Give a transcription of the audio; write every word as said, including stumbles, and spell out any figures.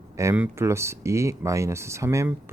m 플러스 이 마이너스 삼 엠.